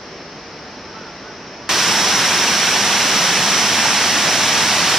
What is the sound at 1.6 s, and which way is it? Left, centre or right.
Waterfall, centre.